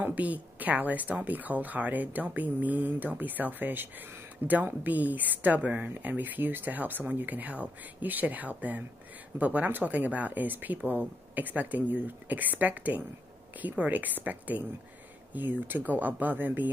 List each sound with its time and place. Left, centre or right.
0.0 s speech: centre